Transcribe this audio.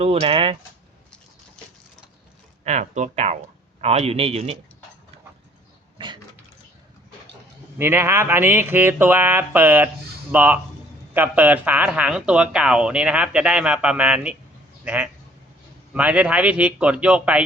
รู่นะ อ้าวตัวเก่า อ๋ออยู่นี่อยู่นี่ นี่นะครับ อันนี้คือตัวเปิดเบาะกับเปิดฝาถังตัวเก่านี่นะครับ จะได้มาประมาณนี้นะฮะ มันจะใช้วิธีกดโยกไป